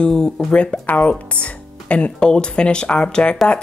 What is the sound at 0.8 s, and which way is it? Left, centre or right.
Speech, left.